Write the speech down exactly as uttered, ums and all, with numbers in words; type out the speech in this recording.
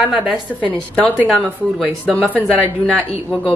Try my best to finish. Don't think I'm a food waste. The muffins that I do not eat will go